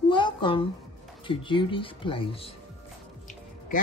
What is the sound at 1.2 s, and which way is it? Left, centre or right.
Speech, centre.